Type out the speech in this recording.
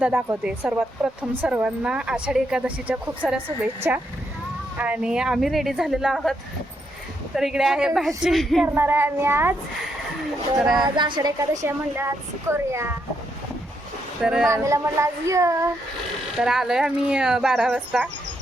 दाखवते. सर्वात प्रथम सर्वांना आषाढी एकादशीच्या खूप साऱ्या शुभेच्छा. आणि आम्ही रेडी झालेलो आहोत. तर इकडे आहे भाजी. करणार आहे आम्ही आज. तर आज आषाढ एकादशी आहे म्हणलं आज करूया. तर मामीला म्हणलं आज ये. तर आलोय आम्ही 12 वाजता.